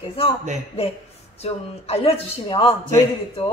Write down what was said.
네. 네, 좀 알려주시면 저희들이 또.